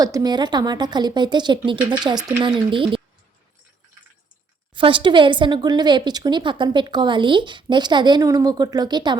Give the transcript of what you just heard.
కొత్తిమీర, టమాటా కలిపి అయితే చట్నీ కింద చేస్తున్నానండి. ఫస్ట్ వేరుశనగ గుళ్ళు వేపించుకుని పక్కన పెట్టుకోవాలి. నెక్స్ట్ అదే నూనె మూకుట్లోకి.